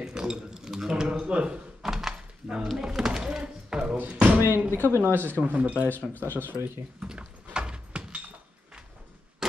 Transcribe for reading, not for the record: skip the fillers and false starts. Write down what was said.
No. I mean, there could be noises coming from the basement, because that's just freaky.